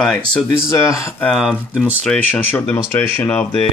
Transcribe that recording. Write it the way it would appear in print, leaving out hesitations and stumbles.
Alright, so this is a demonstration, short demonstration of the